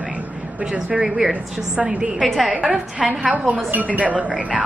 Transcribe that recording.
Me, which is very weird. It's just Sunny D. Hey Tay, out of 10, how homeless do you think I look right now?